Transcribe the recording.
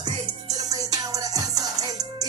Hey, put her face down with her ass up. Hey.